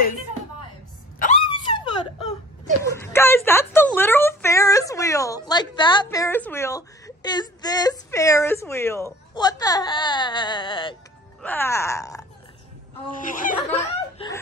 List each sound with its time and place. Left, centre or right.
1.2 s wail: centre
2.8 s a sound: centre
7.2 s speech: centre
13.1 s speech: left
14.1 s speech: centre